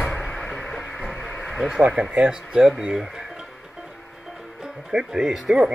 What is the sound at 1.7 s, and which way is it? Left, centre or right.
Speech, centre.